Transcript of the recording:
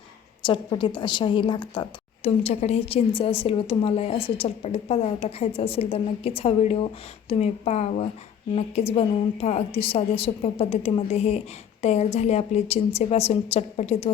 चटपटीत अशाही लागतात. तुमच्याकडे हे चिंच असेल व तुम्हाला असं चटपटीत पदार्थ खायचा असेल तर नक्कीच हा व्हिडिओ तुम्ही पाहावं, नक्कीच बनवून पहा. अगदी साध्या सोप्या पद्धतीमध्ये हे तयार झाले आपले चिंचेपासून चटपटीत.